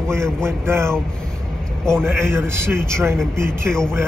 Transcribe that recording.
Where it went down on the A of the C train in BK over there.